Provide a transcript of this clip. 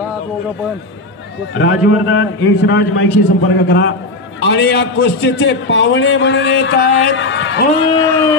दोघं पण. राजवर्धन यशराज माईकशी संपर्क करा. आणि या कुस्तीचे पाहुणे म्हणून येत आहेत. ओ.